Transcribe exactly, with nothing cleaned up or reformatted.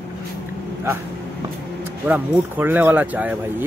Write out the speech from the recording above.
आह, पूरा मूड खोलने वाला चाय है भाई।